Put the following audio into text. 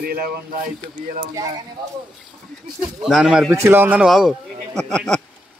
దాన్ని మరిపించి ఇలా ఉందండి బాబు.